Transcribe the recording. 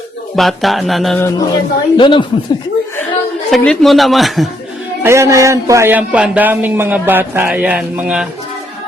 Bata na nanonood. Doon na muna. Saglit muna, mga. Ayan, ayan po, ayan po. Ang daming mga bata. Ayan, mga.